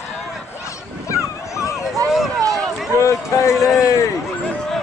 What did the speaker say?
Good, Kaylee.